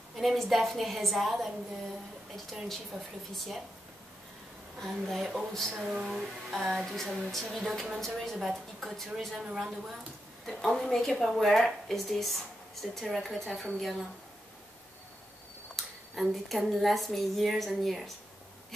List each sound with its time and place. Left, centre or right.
0.1 s speech: centre
2.5 s speech: centre
4.7 s speech: centre
9.4 s a woman's voice: centre
10.4 s a woman's voice: centre
11.2 s speech: centre
15.7 s speech: centre